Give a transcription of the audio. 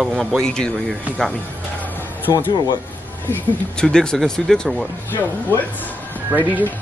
Oh, my boy EJ's right here. He got me. 2 on 2 or what? 2 dicks against 2 dicks or what? Yo, what? Right, DJ?